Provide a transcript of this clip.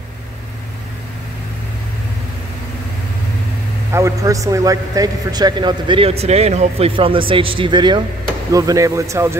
I would personally like to thank you for checking out the video today, and hopefully from this HD video, you'll have been able to tell